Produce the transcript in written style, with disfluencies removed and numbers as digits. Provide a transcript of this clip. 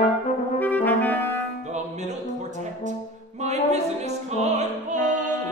The middle quartet, my business card, all.